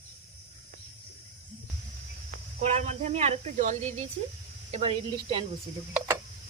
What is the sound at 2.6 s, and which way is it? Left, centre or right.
Speech, right.